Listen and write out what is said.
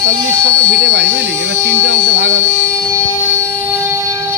40 শতক ভিটে বাড়ি, বুঝলি? এবার তিনটে অংশে ভাগ হবে।